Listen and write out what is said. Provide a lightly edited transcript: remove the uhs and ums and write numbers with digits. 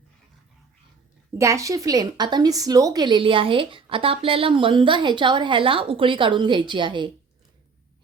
गॅसची फ्लेम आता मी स्लो केलेली आहे. आता आपल्याला मंद ह्याच्यावर ह्याला उकळी काढून घ्यायची आहे.